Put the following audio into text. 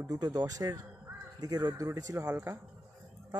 2:10-এর দিকে রোদ্দুর উঠেছিল হালকা।